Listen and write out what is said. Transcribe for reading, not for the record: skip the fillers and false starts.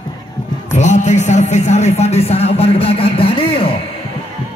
Floating service Arifan di sana, umpan ke belakang Daniel.